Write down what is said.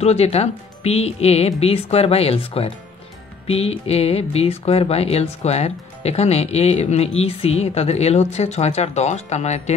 যেটা PAB square by L square, PAB square by L square। এখানে এ EC তাদের এল হচ্ছে 6 4 10, তার মানে 10।